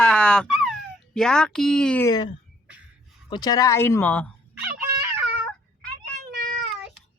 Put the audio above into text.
Yaki! Kutsarain mo.